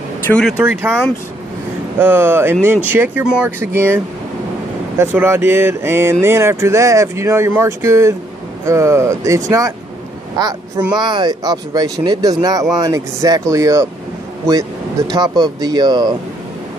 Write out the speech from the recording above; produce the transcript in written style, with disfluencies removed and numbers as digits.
2 to 3 times, and then check your marks again. That's what I did. And then after that, after you know your mark's good, it's not, from my observation, it does not line exactly up with the top of the